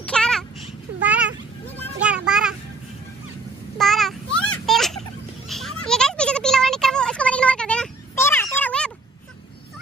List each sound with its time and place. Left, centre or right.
0.0 s babbling: centre
1.0 s children playing: centre
1.8 s child singing: centre
3.7 s a sound: centre